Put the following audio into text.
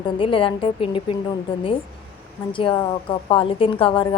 ఉంటుంది, లేదంటే పిండి పిండి ఉంటుంది. మంచిగా ఒక పాలిథిన్ కవర్.